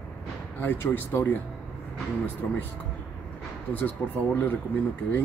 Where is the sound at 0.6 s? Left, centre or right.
Left.